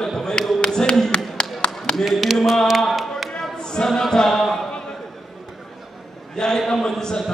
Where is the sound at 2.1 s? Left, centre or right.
Centre.